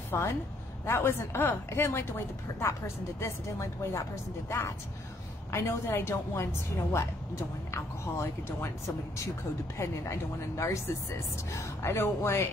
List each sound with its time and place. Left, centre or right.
0.1 s a woman's voice: left